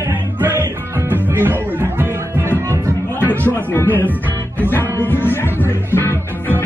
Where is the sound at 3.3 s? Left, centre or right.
Left.